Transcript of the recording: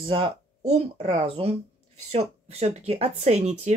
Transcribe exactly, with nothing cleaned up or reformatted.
За ум-разум. Все, все-таки оцените.